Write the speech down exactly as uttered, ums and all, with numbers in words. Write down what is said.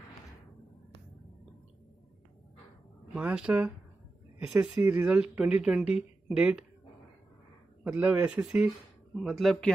Maharashtra S S C result twenty twenty date, मतलब S S C मतलब कि।